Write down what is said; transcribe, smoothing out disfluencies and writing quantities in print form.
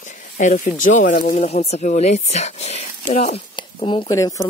Ero più giovane, avevo meno consapevolezza, però comunque le informazioni.